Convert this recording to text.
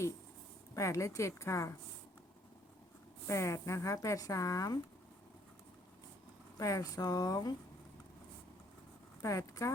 8 และ 7 ค่ะ 8 นะคะ 83 82 89